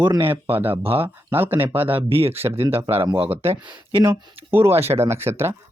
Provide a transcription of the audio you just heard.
ಮೂರನೇ ಪಾದ ಭ, ನಾಲ್ಕನೇ ಪಾದ ಬಿ ಅಕ್ಷರದಿಂದ ಪ್ರಾರಂಭವಾಗುತ್ತೆ. ಇನ್ನು ಪೂರ್ವಾಷಾಢ ನಕ್ಷತ್ರ.